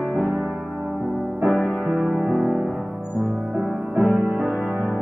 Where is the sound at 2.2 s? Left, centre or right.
Centre.